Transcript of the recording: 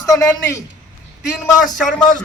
নেননি। 3 মাস 4 মাস।